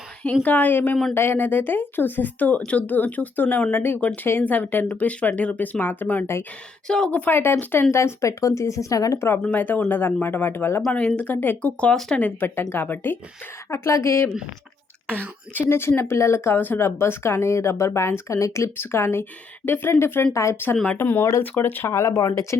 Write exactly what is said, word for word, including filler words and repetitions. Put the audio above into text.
ఇంకా ఏమేమి ఉంటాయి అనేది అయితే చూసేస్తూ చూద్దు చూస్తూనే ఉండండి. ఇవి కూడా చైన్స్, అవి ten rupees, twenty rupees మాత్రమే ఉంటాయి. సో ఒక five times, ten times పెట్టుకొని తీసేసినా కానీ ప్రాబ్లం అయితే ఉండదన్నమాట వాటి వల్ల మనం, ఎందుకంటే ఎక్కువ కాస్ట్ అనేది పెట్టాం కాబట్టి. అట్లాగే చిన్న చిన్న పిల్లలకు కావాల్సిన రబ్బర్స్ కానీ, రబ్బర్ బ్యాండ్స్ కానీ, క్లిప్స్ కానీ, different different types అనమాట. మోడల్స్ కూడా చాలా బాగుంటాయి. చిన్న.